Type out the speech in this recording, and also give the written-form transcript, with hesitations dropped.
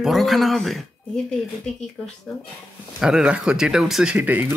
বড় খানা হবে। এটাতে কি করছো? আরে রাখো, যেটা উঠছে সেটা। এগুলো।